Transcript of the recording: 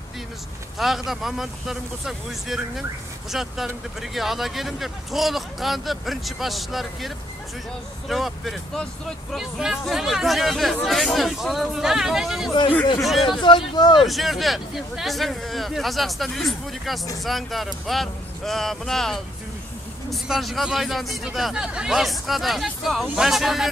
Дейміз. Тағы да мамандықтарың болса, өздеріңнің құжаттарыңды бірге ала келіңдер. Толыққанды бірінші басшылары келіп жауап береді. Бұл жерде біздің Қазақстан Республикасының заңдары бар. Мына стажға байланысты да, басқа да мәселелер.